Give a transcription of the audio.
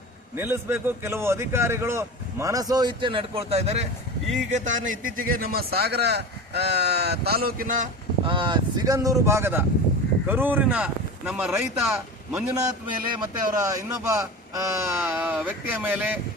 ನಿಲ್ಲಿಸಬೇಕು. ಕೆಲವು ಅಧಿಕಾರಿಗಳು ಮನಸೋ ಇಚ್ಛೆ ನಡ್ಕೊಳ್ತಾ ಇದ್ದಾರೆ. ಈಗ ತಾನೇ ಇತ್ತೀಚೆಗೆ ನಮ್ಮ ಸಾಗರ ತಾಲೂಕಿನ ಸಿಗಂದೂರು ಭಾಗದ ಕರೂರಿನ ನಮ್ಮ ರೈತ ಮಂಜುನಾಥ್ ಮೇಲೆ ಮತ್ತೆ ಅವರ ಇನ್ನೊಬ್ಬ ವ್ಯಕ್ತಿಯ ಮೇಲೆ.